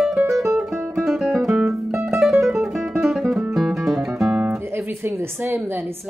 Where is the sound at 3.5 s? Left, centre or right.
Centre.